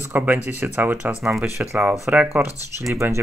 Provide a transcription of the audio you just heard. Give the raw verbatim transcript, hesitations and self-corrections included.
Wszystko będzie się cały czas nam wyświetlało w records, czyli będzie.